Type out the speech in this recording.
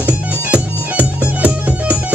(no speech)